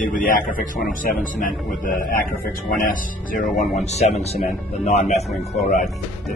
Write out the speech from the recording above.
With the Acrifix 107 cement with the Acrifix 1S 0117 cement, the non-methylene chloride.